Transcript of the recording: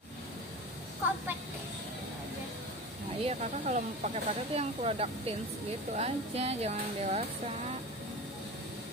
Compact. Nah iya, kakak kalau mau pakai-pakai tuh yang produk teens gitu aja, jangan yang dewasa.